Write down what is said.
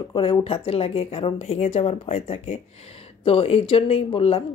করে উঠাতে লাগে, কারণ ভেঙে যাওয়ার ভয় থাকে। তো এই জন্যেই বললাম।